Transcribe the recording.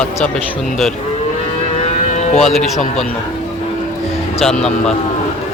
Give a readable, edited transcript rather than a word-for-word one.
বাচ্চা বেশ সুন্দর, কোয়ালিটি সম্পন্ন। 4 নাম্বার।